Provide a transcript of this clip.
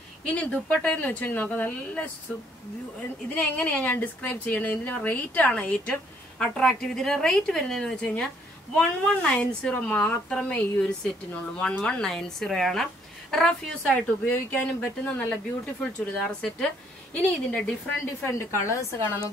ഇനി ദുപ്പട്ട എന്ന് വെച്ച് കഴിഞ്ഞാൽ നോക്കാം, നല്ല ഇതിനെ എങ്ങനെയാണ് ഞാൻ ഡിസ്ക്രൈബ് ചെയ്യണത്? ഇതിന്റെ റേറ്റ് ആണ് ഏറ്റവും അട്രാക്റ്റീവ്. ഇതിന്റെ റേറ്റ് വരുന്നതെന്ന് വെച്ച് കഴിഞ്ഞാൽ 1190 മാത്രമേ ഈ ഒരു സെറ്റിനുള്ളൂ. 1190 ആണ്. റഫ് യൂസ് ആയിട്ട് ഉപയോഗിക്കാനും പറ്റുന്ന നല്ല ബ്യൂട്ടിഫുൾ ചുരിദാർ സെറ്റ്. ഇനി ഇതിന്റെ different different colours കാണാം.